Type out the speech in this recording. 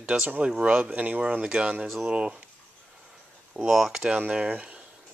It doesn't really rub anywhere on the gun. There's a little lock down there.